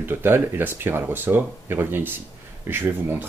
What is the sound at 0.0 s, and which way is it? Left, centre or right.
Speech, right.